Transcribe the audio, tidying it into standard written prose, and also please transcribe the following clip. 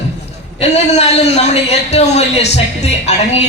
എന്നിരുന്നാലും നമ്മുടെ ഏറ്റവും വലിയ ശക്തി അടങ്ങി.